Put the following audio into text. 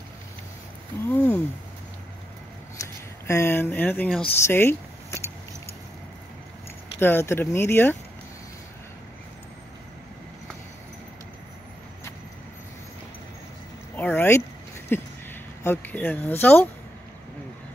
Oh. And anything else to say to the media? All right. Okay, that's all.